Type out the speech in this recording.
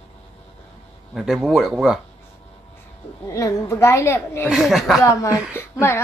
Nanti buet aku peugah. Nan peugah ilèe, ni peugah man. Man.